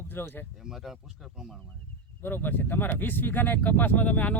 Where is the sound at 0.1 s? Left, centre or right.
Left.